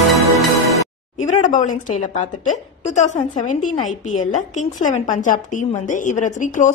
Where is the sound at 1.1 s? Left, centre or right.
Left.